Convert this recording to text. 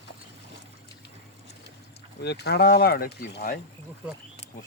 ওই যে কাড়ালা ওটা কি ভাই?